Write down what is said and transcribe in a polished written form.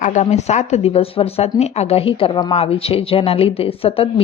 આગામી 7 દિવસ વરસાદની આગાહી કરવામાં આવી છે, જેના લીધે સતત.